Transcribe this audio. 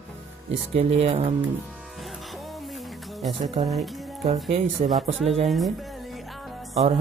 इसके लिए हम ऐसे करके इसे वापस ले जाएंगे और।